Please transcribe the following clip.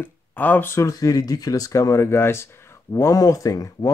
Absolutely ridiculous camera, guys. One more thing.